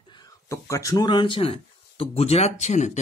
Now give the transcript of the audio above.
તો કચ્છનું રણ છે ને, તો ગુજરાત છે ને.